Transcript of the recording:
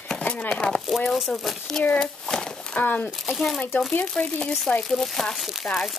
And then I have oils over here. Again, like, don't be afraid to use like little plastic bags.